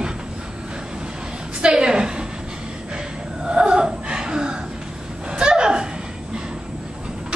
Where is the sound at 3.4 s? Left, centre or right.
Right.